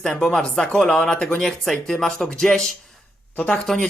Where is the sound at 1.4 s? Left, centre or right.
Centre.